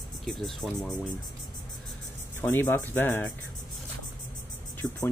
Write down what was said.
Gives us one more win. 20 bucks back. 2.